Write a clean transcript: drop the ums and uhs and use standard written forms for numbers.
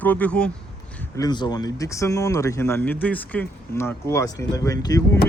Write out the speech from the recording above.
Пробігу. Лінзований біксенон, оригінальні диски на класній новенькій гумі.